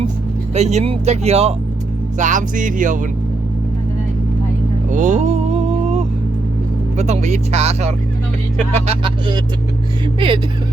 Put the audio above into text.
ได้หินจักเที่ยว สามสี่เที่ยวพุ่น น่าจะได้ไปค่ะ โอ้ ไม่ต้องไปอิจฉาเขา ไม่ต้องอิจฉา ไม่เห็น